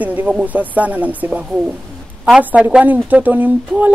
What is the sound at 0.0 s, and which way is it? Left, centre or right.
Speech, centre.